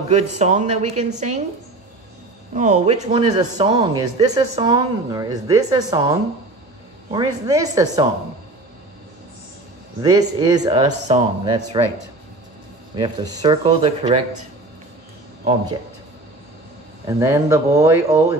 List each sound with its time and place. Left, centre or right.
0.1 s a woman's voice: right
2.5 s a man's voice: right
7.1 s a man's voice: centre
10.0 s a man's voice: centre
12.9 s a man's voice: centre
17.2 s a man's voice: centre